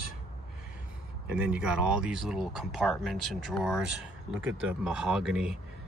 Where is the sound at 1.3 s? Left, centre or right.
Centre.